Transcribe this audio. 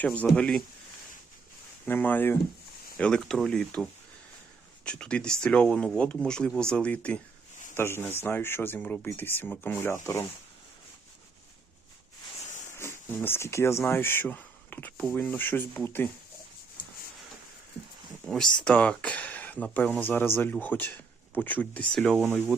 Взагалі немає електроліту. Чи туди дистильовану воду можливо залити. Даже не знаю, що з ним робити, з цим акумулятором. Наскільки я знаю, що тут повинно щось бути. Ось так. Напевно, зараз залю хоч по чуть дистильованої води.